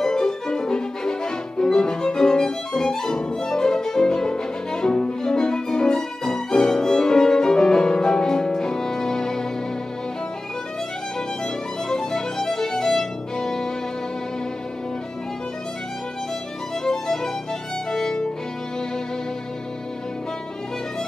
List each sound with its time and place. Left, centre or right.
0.0 s music: centre
11.9 s violin: centre
16.8 s music: centre
17.9 s violin: centre